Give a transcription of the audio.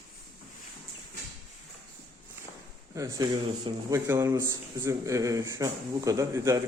Evet sevgili dostlarımız, makinelerimiz bizim şu an bu kadar idari.